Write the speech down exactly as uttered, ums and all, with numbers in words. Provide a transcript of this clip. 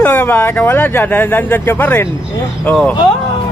Makakawala dyan, nandyan ka pa rin. Oh.